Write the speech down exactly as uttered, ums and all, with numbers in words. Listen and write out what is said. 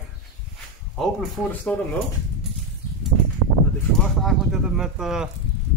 Hopelijk voor de storm nog. Want ik verwacht eigenlijk dat het met uh,